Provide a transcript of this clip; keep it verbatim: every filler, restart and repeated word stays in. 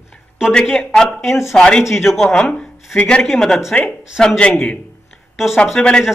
तो देखिए अब इन सारी चीजों को हम फिगर की मदद से समझेंगे। तो सबसे पहले।